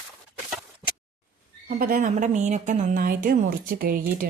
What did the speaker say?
അപ്പോൾ അതേ നമ്മുടെ മീനൊക്കെ നന്നായിട്ട് മുറിച്ച് കഴുകിയിട്ടുണ്ട്.